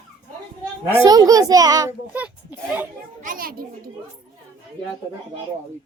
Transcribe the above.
શું છે આ? ત્યાં તરત વારો આવી.